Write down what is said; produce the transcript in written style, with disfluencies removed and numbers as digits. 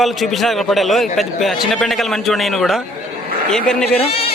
వాళ్ళు చూపించిన పడేలు పెద్ద చిన్న పెండకాయలు మంచి నేను కూడా. ఏం పేరు నీ పేరు?